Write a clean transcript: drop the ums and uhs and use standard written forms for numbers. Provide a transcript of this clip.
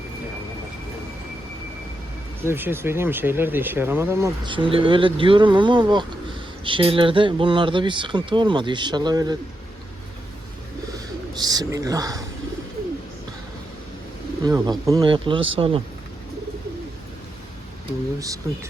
Size bir şey söyleyeyim mi? Şeyler de işe yaramadı ama şimdi öyle diyorum ama bak şeylerde bunlarda bir sıkıntı olmadı. İnşallah öyle. Bismillah. Yok bak bunun ayakları sağlam. Bunda bir sıkıntı.